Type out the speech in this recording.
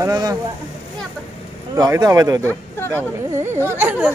Nah. Ini apa? Tuh, itu apa itu? Tuh. Itu apa tuh?